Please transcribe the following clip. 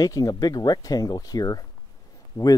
Making a big rectangle here with